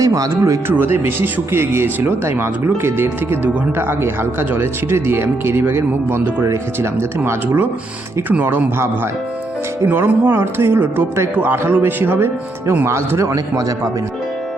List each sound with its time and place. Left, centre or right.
0.0 s speech: right
0.7 s speech: right
7.4 s speech: right
9.8 s speech: right
12.1 s speech: right
13.3 s a man's voice: right